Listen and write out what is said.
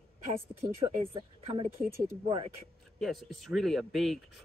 Pest control is complicated work. Yes, it's really a big.